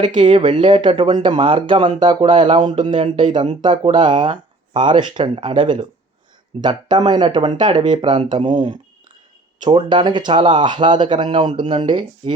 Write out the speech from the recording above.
ఇక్కడికి వెళ్ళేటటువంటి మార్గం అంతా కూడా ఎలా ఉంటుంది అంటే ఇదంతా కూడా ఫారెస్ట్ అండ్ అడవులు, దట్టమైనటువంటి అడవి ప్రాంతము. చూడ్డానికి చాలా ఆహ్లాదకరంగా ఉంటుందండి. ఈ.